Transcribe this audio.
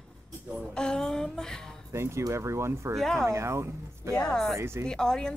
Thank you everyone for coming out. It's been crazy. The audience.